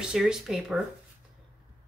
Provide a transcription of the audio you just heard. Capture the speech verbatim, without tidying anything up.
Series paper.